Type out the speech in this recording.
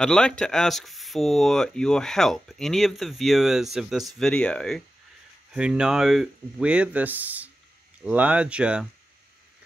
I'd like to ask for your help. Any of the viewers of this video who know where this larger